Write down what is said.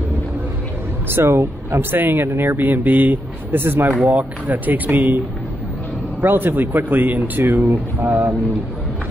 So I'm staying at an Airbnb. This is my walk that takes me relatively quickly into